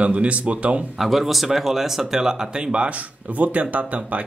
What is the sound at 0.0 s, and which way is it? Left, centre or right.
Speech, right.